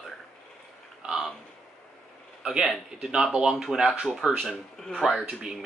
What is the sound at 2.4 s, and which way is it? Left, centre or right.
A man's voice, centre.